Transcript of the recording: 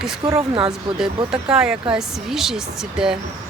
І скоро в нас буде, бо така якась свіжість іде.